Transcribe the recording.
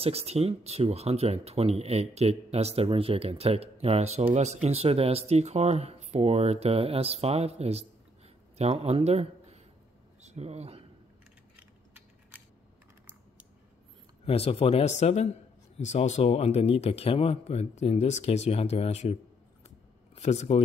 16 to 128 gig. That's the range it can take. Alright, so let's insert the SD card. For the S5 is down under. So, alright, so for the S7, it's also underneath the camera, but in this case you have to actually physically